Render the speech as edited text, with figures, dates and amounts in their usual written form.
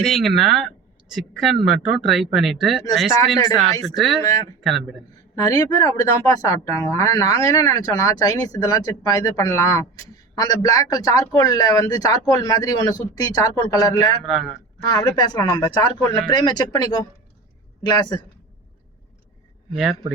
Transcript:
வந்தீங்கன்னா சிக்கன் மட்டும் ட்ரை பண்ணிட்டு இந்த ஐஸ்கிரீம் started, சாப்பிட்டுட்டு ice cream. கிளம்பிடுங்க. நிறைய பேர் அப்படிதான்ப்பா சாப்பிட்டாங்க. ஆனா நாங்க என்ன நினைச்சோம்னா, சைனீஸ் இதெல்லாம் செக் இது பண்ணலாம், அந்த பிளாக் சார்கோல்ல வந்து சார்கோல் மாதிரி ஒன்று சுத்தி சார்கோல் கலர்ல. கிளம்புறாங்க. அப்படியே பேசலாம் நம்ம. சார்கோல் பிரேம செக் பண்ணிக்கோ கிளாஸ். ஏர்.